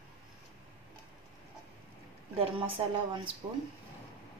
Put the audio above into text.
Garam masala 1 spoon.